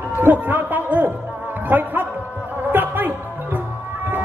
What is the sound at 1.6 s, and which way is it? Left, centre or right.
Music, right.